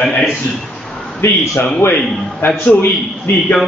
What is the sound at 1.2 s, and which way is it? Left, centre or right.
Speech, left.